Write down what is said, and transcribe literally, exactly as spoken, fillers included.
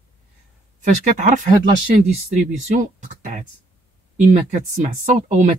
فاش كتعرف هاد la chaîne distribution تقطعات، اما كتسمع الصوت أو ما.